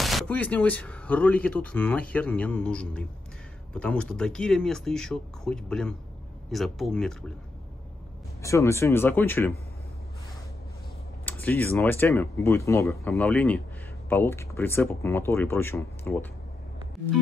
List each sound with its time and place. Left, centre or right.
0.0 s speech: centre
8.4 s speech: centre
11.2 s speech: centre